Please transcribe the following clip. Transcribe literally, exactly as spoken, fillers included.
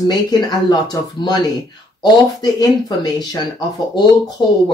Making a lot of money off the information of an old co.